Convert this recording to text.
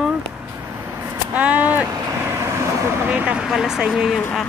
Ipapakita ko pala sa inyo yung